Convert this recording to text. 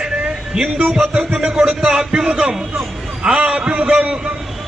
ഹിന്ദു പത്രത്തിന് കൊടുത്ത അഭിമുഖം, ആ അഭിമുഖം.